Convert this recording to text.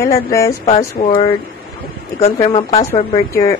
Address, password, i-confirm ang password, birth year.